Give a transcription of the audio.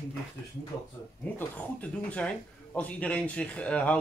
Dicht, dus moet dat goed te doen zijn als iedereen zich houdt.